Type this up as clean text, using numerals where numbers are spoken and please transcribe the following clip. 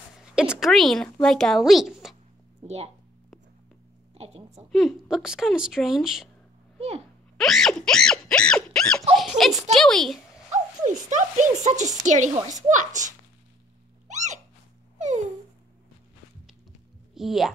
It's green like a leaf. Yeah. I think so. Looks kind of strange. Yeah. Oh, please It's gooey. Oh, please stop being such a scaredy horse. Watch. Yeah.